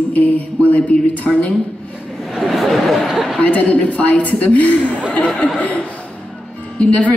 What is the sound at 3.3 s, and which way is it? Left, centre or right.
A woman's voice, left.